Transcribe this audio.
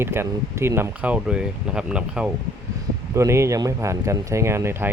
กันที่นำเข้าโดยนะครับนำเข้า ตัวนี้ยังไม่ผ่านการใช้งานในไทย